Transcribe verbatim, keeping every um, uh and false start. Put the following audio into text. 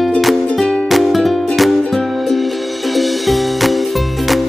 (no speech)